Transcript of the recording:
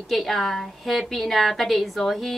Kei a hehpihna ka deihzaw hi.